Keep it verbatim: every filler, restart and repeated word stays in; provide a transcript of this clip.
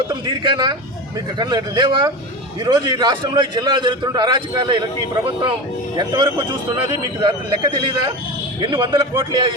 మొత్తం దీనికైనా మీకు కళ్ళు లేవా? ఈరోజు ఈ రాష్ట్రంలో, ఈ జిల్లాలో జరుగుతున్న అరాచకాలు ఈ ప్రభుత్వం ఎంతవరకు చూస్తున్నది? మీకు లెక్క తెలియదా? ఎన్ని వందల కోట్లు?